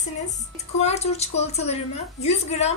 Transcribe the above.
Kuvertür çikolatalarımı 100 gram.